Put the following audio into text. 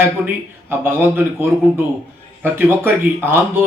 నాయకుని, ఆ భగవంతుని కోరుకుంటూ ప్రతి ఒక్కరికి ఆందోళన.